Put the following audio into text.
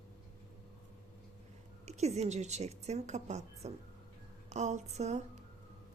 2 zincir çektim, kapattım. 6.